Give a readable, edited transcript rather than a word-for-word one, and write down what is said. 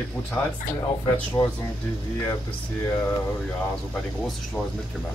Die brutalste Aufwärtsschleusung, die wir bisher ja, so bei den großen Schleusen mitgemacht